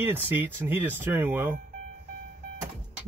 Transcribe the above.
Heated seats and heated steering wheel.